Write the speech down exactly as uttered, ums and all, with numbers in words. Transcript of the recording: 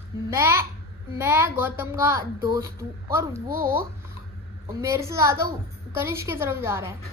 मैं मैं गौतम का दोस्त हूँ और वो मेरे से ज़्यादा कनिष्क की तरफ जा रहा है।